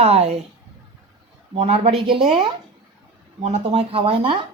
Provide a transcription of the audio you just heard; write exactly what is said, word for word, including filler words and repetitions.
মনার বাড়ি গেলে মনা তোমায় খাওয়ায় না?